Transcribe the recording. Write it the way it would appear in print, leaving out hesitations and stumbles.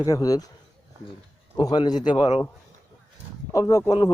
হুজুর, ওখানে যেতে পারো, অথবা কোনো।